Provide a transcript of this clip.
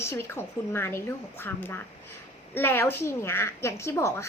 ชีวิตของคุณมาในเรื่องของความรัก แล้วทีเนี้ยอย่างที่บอกอะ